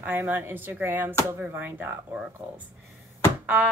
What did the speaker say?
I am on Instagram, silvervine.oracles.